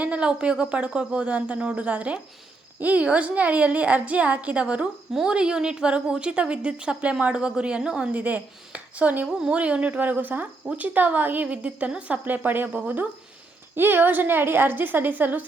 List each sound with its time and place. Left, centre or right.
0.0 s a sound: right
0.6 s a woman's voice: right
8.1 s a woman's voice: right
9.9 s a woman's voice: right
12.2 s a woman's voice: right
13.7 s a woman's voice: right